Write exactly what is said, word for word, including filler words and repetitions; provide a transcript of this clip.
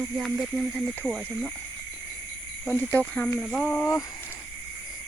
ยามเบ็ดยังไม่ทันได้ถั่วใช่ไหม ฝนที่ตกหำแล้วบ่